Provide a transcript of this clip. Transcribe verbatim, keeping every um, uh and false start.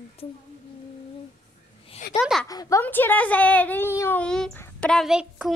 Então tá, vamos tirar zerinho um pra ver com.